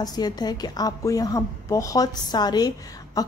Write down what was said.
खासियत है कि आपको यहाँ बहुत सारे।